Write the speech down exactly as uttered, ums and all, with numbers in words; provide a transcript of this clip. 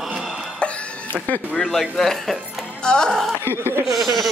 Weird like that.